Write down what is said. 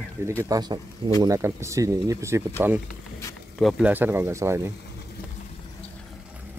Ini kita menggunakan besi ini besi beton 12-an kalau nggak salah ini.